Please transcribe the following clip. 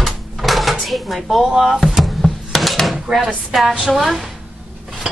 Take my bowl off, grab a spatula.